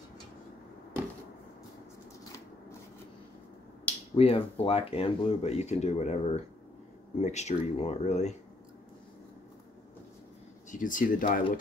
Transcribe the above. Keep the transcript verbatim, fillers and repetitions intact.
We have black and blue, but you can do whatever mixture you want, really. So you can see the dye looks